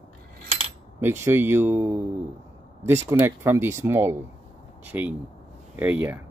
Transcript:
Make sure you disconnect from the small chain area.